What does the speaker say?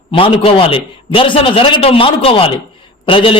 మానుకోవాలి, ఘర్షణ జరగటం మానుకోవాలి. ప్రజలు.